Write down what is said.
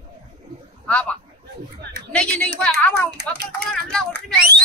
ஆமா, இன்னைக்கு போய் ஆமா மக்கள் பூரா நல்லா ஒற்றுமையா இருங்க.